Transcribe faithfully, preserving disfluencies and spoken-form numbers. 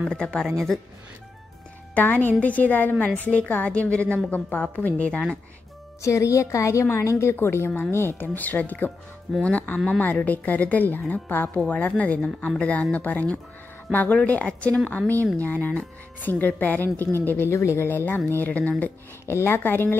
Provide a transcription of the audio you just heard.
അമൃത പറഞ്ഞത്. താൻ എന്ത് ചെയ്താലും മനസ്സിലേക്ക് ആദ്യം വരുന്ന മുഖം പാപ്പുവിന്റേതാണ്. ചെറിയ കാര്യമാണെങ്കിൽ കൂടിയും അങ്ങേയറ്റം ശ്രദ്ധിക്കും. മൂന്ന് അമ്മമാരുടെ കരുതലിലാണ് പാപ്പു വളർന്നതെന്നും അമൃത അന്ന് പറഞ്ഞു. മകളുടെ അച്ഛനും അമ്മയും ഞാനാണ്. സിംഗിൾ പാരന്റിങ്ങിന്റെ വെല്ലുവിളികളെല്ലാം നേരിടുന്നുണ്ട്. എല്ലാ കാര്യങ്ങളെയും.